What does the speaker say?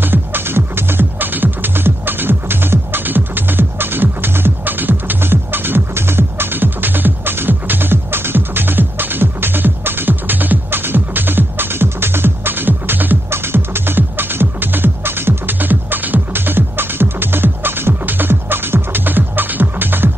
(no speech)